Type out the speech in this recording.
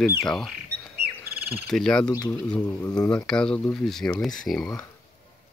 Ele tá, ó. O telhado na casa do vizinho, lá em cima, ó.